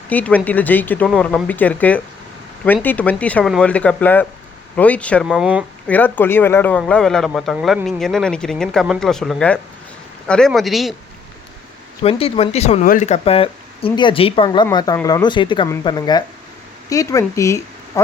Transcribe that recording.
டி20யில் ஜெயிக்கட்டும்னு ஒரு நம்பிக்கை இருக்குது. 2027 வேர்ல்டு கப்பில் ரோஹித் சர்மாவும் விராட் கோலியும் விளையாடுவாங்களா, விளையாட மாட்டாங்களா? நீங்கள் என்ன நினைக்கிறீங்கன்னு கமெண்ட்டில் சொல்லுங்கள். அதே மாதிரி 2027 வேர்ல்டு கப்பை இந்தியா ஜெயிப்பாங்களா மாட்டாங்களான்னு சேர்த்து கமெண்ட் பண்ணுங்கள். டி20.